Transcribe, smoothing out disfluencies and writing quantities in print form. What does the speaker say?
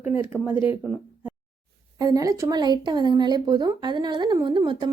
இருக்க மாதிரி இருக்கணும். அதனால சும்மா லைட்டாக வதங்கினாலே போதும். அதனால தான் நம்ம வந்து மொத்தமாக.